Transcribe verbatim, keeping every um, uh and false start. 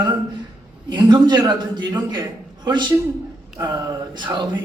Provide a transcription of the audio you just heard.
임금제라든지 이런 게 훨씬 어, 사업의.